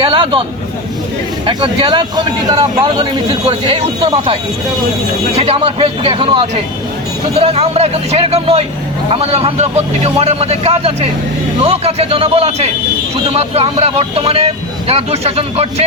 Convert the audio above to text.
জেলা দল, একটা জেলা কমিটি তারা 12 জনের মিছিল করেছে এই উত্তর মাথায়, সেটা আমার ফেসবুকে এখনো আছে। সুতরাং আমরা কিন্তু সেরকম নই, আমাদের আলহামদুলিল্লাহ প্রত্যেকটি ওয়ার্ডের মধ্যে কাজ আছে, লোক আছে, জনবল আছে। শুধুমাত্র আমরা বর্তমানে যারা দুঃশাসন করছে।